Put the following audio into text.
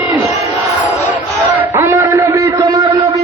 আমার নবী তোমার নবী।